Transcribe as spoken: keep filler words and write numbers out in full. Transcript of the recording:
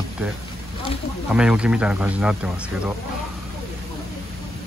って雨よけみたいな感じになってますけど。